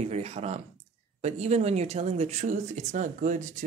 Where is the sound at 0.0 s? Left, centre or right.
Right.